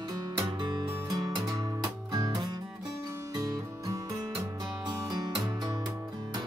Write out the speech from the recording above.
(no speech)